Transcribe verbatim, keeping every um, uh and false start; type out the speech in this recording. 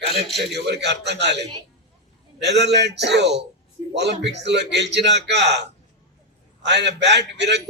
Connection ఎవరికి అర్థం కాలేదు. నెదర్లాండ్స్ లో ఒలింపిక్స్ లో గెలిచినాక ఆయన బ్యాట్ విరగ్.